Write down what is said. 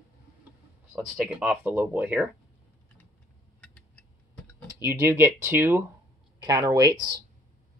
So let's take it off the lowboy here. You do get two counterweights.